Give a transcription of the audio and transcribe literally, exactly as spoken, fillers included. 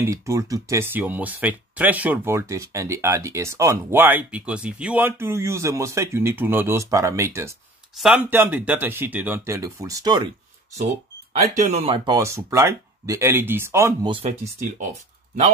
Tool to test your MOSFET threshold voltage and the R D S on. Why? Because if you want to use a MOSFET, you need to know those parameters. Sometimes the data sheet, they don't tell the full story. So I turn on my power supply, the L E D is on, MOSFET is still off. Now